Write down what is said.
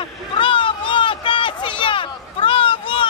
Провокація! Провокація!